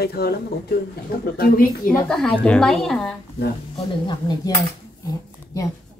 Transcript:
Thơ lắm cũng chưa nhận thức được đâu. Chưa biết gì đâu. Mới có 2 tuổi mấy à. Con đừng ngập này chơi. Dạ.